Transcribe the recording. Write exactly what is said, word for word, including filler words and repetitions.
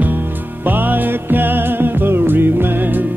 By a cavalryman.